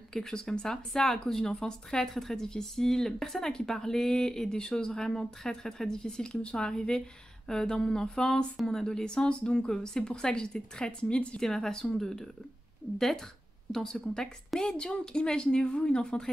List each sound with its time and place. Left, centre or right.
0.1 s speech: centre
9.2 s speech: left
11.3 s speech: centre
13.7 s speech: centre; by 16.2 s left